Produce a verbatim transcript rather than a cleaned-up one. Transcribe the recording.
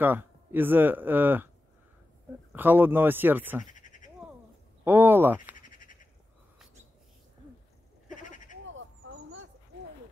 Из э, «Холодного сердца». Олаф. Олаф, а у нас Олаф.